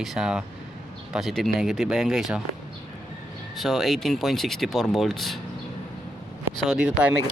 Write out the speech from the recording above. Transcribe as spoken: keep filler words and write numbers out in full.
Sa positive, negative. Ayan guys, oh. So eighteen point six four volts. So dito tayo may